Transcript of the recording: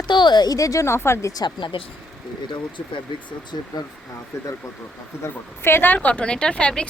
তো ঈদের জন্য অফার দিচ্ছে আপনাদের। এটা হচ্ছে ফ্যাব্রিক্স হচ্ছে আপনার feather cotton, feather cotton. Feather cotton, এটার ফ্যাব্রিক্স।